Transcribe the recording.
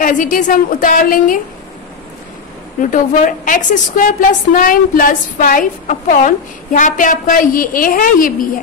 As it is हम उतार लेंगे, root over x square plus 9 plus 5 upon, यहाँ पे आपका ये a है, ये b है।